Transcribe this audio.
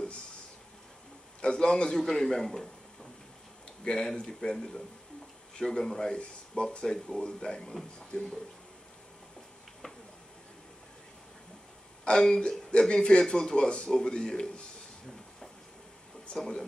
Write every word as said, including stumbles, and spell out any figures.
As long as you can remember, Guyana is dependent on sugar and rice, bauxite, gold, diamonds, timber. And they've been faithful to us over the years. But some of them